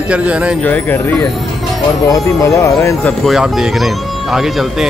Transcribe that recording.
जो है ना एंजॉय कर रही है और बहुत ही मज़ा आ रहा है इन सबको, आप देख रहे हैं। आगे चलते हैं।